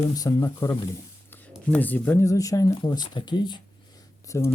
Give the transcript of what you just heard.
Дивимося на кораблі. Не зібрані, звичайно, ось такий. Це у